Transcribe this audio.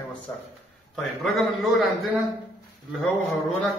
هيوسخها. طيب رقم اللون عندنا اللي هو هوريهولك.